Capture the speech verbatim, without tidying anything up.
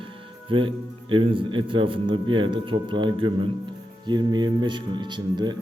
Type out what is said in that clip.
Ve evinizin etrafında bir yerde toprağa gömün. yirmi yirmi beş gün içinde.